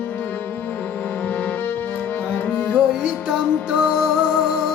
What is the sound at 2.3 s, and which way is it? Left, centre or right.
Music, left.